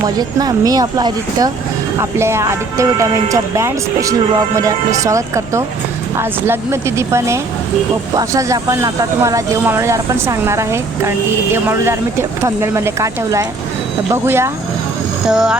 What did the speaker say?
मजेत ना? मी आपला आदित्य, आपल्या या आदित्य विटॅमिनच्या बँड स्पेशल ब्लॉगमध्ये आपलं स्वागत करतो. आज लग्नतिथी पण आहे व असंच आपण आता तुम्हाला देव मामलेदार पण सांगणार आहे, कारण की देव मामलेदार मी ते थंबनेलमध्ये का ठेवला आहे, तर बघूया. तर.